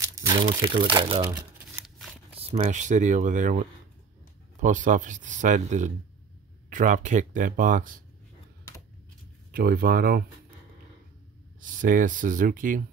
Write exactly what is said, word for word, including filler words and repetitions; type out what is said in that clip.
And then we'll take a look at uh, Smash City over there. What post office decided to drop kick that box. Joey Votto, Seiya Suzuki.